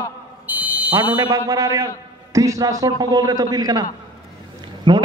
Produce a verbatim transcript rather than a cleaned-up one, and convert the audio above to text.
और नोडे बागमारा रे तीसरा शॉट हो गोल रे तब्दील कना।